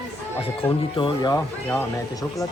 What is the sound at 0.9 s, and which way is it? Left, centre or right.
Speech, centre.